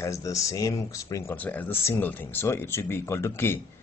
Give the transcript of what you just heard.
Has the same spring constant as the single thing, so it should be equal to K.